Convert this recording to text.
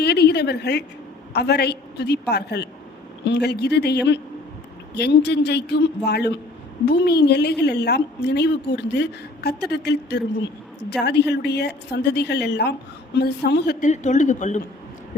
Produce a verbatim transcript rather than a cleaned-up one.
தேடுகிறவர்கள் அவரைத் துதிப்பார்கள். உங்கள் இருதயம் என்றென்றைக்கும் வாழும். பூமியின் எல்லைகளெல்லாம் நினைவுகூர்ந்து கர்த்தரிடத்தில் திரும்பும். ஜாதிகளுடைய சந்ததிகளெல்லாம் உமது சமுகத்தில் தொழுதுகொள்ளும்.